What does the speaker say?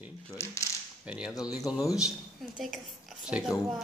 Good. Any other legal moves? And take a